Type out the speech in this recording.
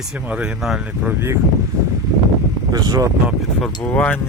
Оригінальний пробіг, без жодного підфарбування.